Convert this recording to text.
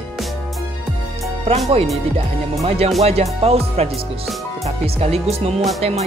Perangko ini tidak hanya memajang wajah Paus Fransiskus, tetapi sekaligus memuat tema